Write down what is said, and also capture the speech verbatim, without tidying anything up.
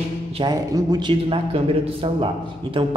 Já é embutido na câmera do celular. Então,